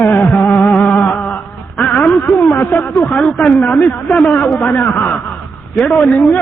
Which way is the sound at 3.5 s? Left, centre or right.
Left.